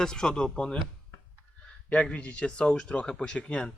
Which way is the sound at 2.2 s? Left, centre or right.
Centre.